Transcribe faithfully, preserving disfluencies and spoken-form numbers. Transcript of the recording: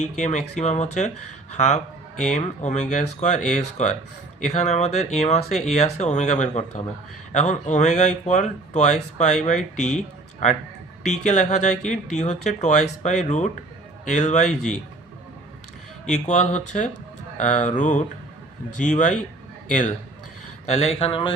কে maximum হচ্ছে half m omega square a square। এখানে আমাদের এম আছে, এ আছে, ওমেগা বের করতে হবে। এখন omega equal twice pi by T। আর টিকে লেখা যায় কি? টি হচ্ছে twice pi root L by G equal হচ্ছে root G by এল। তাহলে এখানে আমরা।